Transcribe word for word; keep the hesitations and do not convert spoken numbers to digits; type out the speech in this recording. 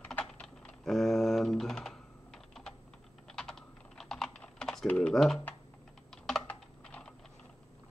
And let's get rid of that.